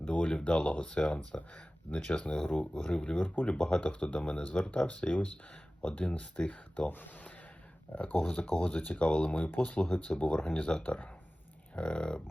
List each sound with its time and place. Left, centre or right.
0.0 s speech: left
1.9 s speech: left
2.2 s speech: left
8.5 s speech: left
11.8 s speech: left